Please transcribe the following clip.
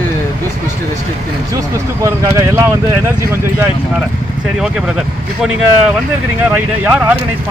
Juice குடிச்சிட்டு rest எடுத்து juice குடிச்சிட்டு போகிறதுக்காக எல்லாம் வந்து எனர்ஜி கொஞ்சம் இதாகிடுச்சுனால. சரி, ஓகே பிரதர். இப்போ நீங்கள் வந்திருக்கிறீங்க ரைடு, யார் ஆர்கனைஸ்?